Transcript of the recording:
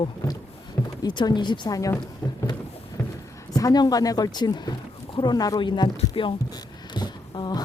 2024년 4년간에 걸친 코로나로 인한 투병.